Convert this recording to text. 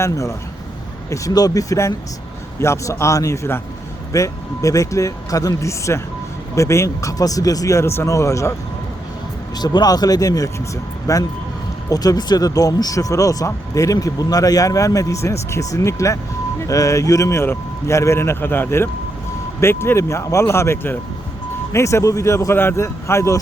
Vermiyorlar. E şimdi o bir fren yapsa, ani fren ve bebekli kadın düşse, bebeğin kafası gözü yarısı ne olacak? İşte bunu akıl edemiyor kimse. Ben otobüs ya da dolmuş şoförü olsam derim ki bunlara yer vermediyseniz kesinlikle yürümüyorum. Yer verene kadar derim. Beklerim ya. Vallahi beklerim. Neyse, bu video bu kadardı. Haydi.